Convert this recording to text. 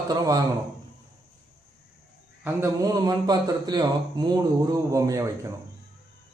பாத்திரம் வாங்கணும். அந்த 3 மண் பாத்திரத்துலேயும் 3 உருவ பொம்மையை வைக்கணும்.